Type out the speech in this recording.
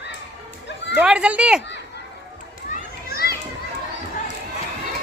દોડ જલ્દી.